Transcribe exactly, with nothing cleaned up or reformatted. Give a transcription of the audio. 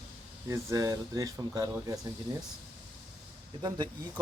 Is Rudresh from Karwa Gas Engineers. ಇದೊಂದು E.